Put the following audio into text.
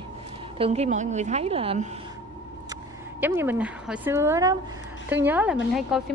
Thường khi mọi người thấy là giống như mình hồi xưa đó, Thư nhớ là mình hay coi phim.